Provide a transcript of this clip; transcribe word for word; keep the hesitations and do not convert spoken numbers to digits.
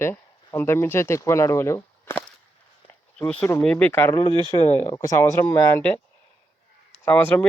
అంతకుమించి అయితే ఎక్కువ నడవలేవు. చూస్తుర్రు మేబీ కర్రలు చూసి ఒక సంవత్సరం అంటే సంవత్సరం.